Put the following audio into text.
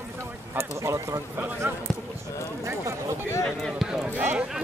Hát az alatta meg felesleges.